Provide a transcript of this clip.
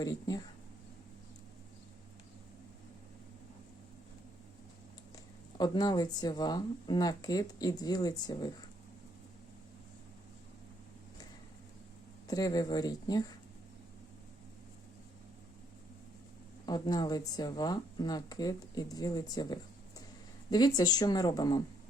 Виворітніх, одна лицьова, накид і дві лицьових. Три виворітніх, одна лицьова, накид і дві лицьових. Дивіться, що ми робимо.